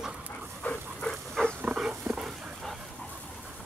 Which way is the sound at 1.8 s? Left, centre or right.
Centre.